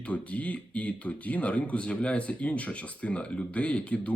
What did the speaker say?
І тоді на ринку з'являється інша частина людей, які думають,